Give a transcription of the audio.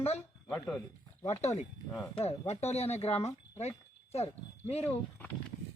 Mandal వట్టోలి. వట్టోలి sir, వట్టోలి అనే గ్రామం. Right sir, మీరు.